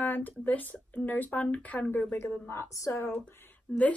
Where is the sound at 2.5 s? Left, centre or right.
Left.